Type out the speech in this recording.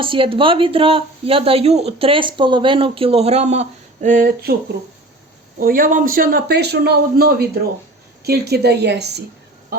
Нас є два відра, я даю 3,5 кг цукру. О, я вам все напишу на одно відро, кільки даєсі.